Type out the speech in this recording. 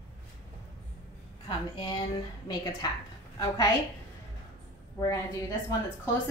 Come in, make a tap, okay? We're gonna do this one that's closest.